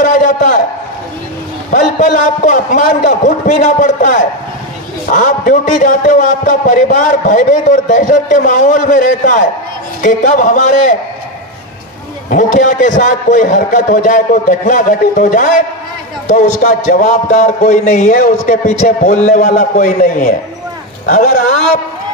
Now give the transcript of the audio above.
जाता है, पल पल आपको अपमान का घुट पीना पड़ता है। आप ड्यूटी जाते हो, आपका परिवार भयभीत और दहशत के माहौल में रहता है कि कब हमारे मुखिया के साथ कोई हरकत हो जाए, कोई घटना घटित हो जाए, तो उसका जवाबदार कोई नहीं है, उसके पीछे बोलने वाला कोई नहीं है। अगर आप